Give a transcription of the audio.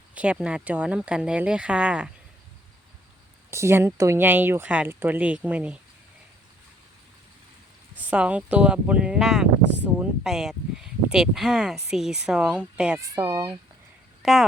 แคปหน้าจอนำกันได้เลยค่ะ เขียนตัวใหญ่อยู่ค่ะ ตัวเลขมื้อนี้ สองตัวบนล่าง 08 75 42 82 9